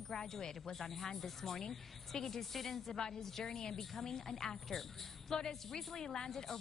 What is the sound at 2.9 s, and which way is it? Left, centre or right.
A woman's voice, left.